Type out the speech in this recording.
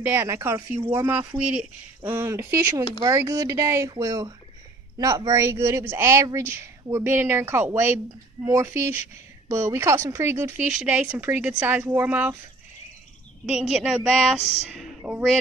That, and I caught a few warmouth with it. The fishing was very good today. Well, not very good. It was average. We've been in there and caught way more fish, but we caught some pretty good fish today. Some pretty good sized warmouth. Didn't get no bass or red.